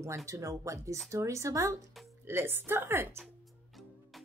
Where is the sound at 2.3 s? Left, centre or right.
Right.